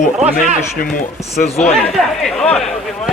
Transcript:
У нинішньому сезоні.